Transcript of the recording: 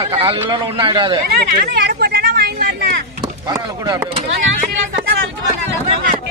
4 கிலோல ஒன்றும் ஆயிடாது. நானும் எடை போட்டானா வாங்கி வரேன். பரவாயில்ல கூட அப்படியே.